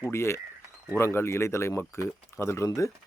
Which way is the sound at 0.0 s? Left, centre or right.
Left.